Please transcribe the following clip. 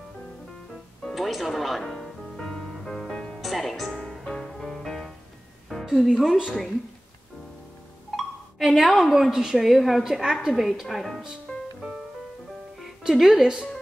VoiceOver on. Settings. To the home screen. And now I'm going to show you how to activate items. To do this,